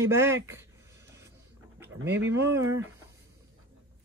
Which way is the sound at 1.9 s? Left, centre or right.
Right.